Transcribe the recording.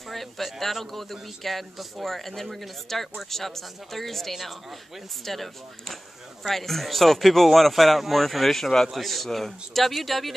For it, but that'll go the weekend before, and then we're going to start workshops on Thursday now instead of Friday, Saturday. So if people want to find out more information about this, www.